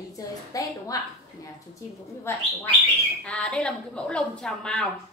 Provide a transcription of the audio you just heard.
Đi chơi Tết đúng không ạ? Chú chim cũng như vậy đúng không ạ? Đây là một cái mẫu lồng chào mào.